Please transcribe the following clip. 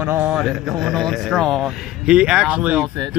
On and going on strong. He actually